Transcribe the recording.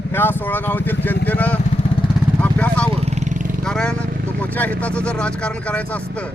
ह्या 16 गावातील जनतेनं अभ्यासावं, कारण तुमच्या हिताचं जर राजकारण करायचं असतं.